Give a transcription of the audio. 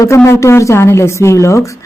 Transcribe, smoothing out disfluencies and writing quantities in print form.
Welcome back to our channel SV vlogs.